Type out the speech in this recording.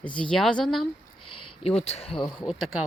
Зв'язана. І от така.